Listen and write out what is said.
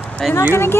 And you.